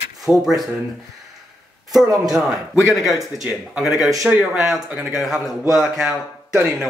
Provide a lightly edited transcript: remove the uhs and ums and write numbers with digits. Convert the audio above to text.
For Britain for a long time. We're gonna go to the gym. I'm gonna go show you around. I'm gonna go have a little workout. Don't even know.